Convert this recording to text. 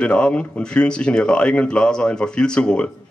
Den Armen und fühlen sich in ihrer eigenen Blase einfach viel zu wohl.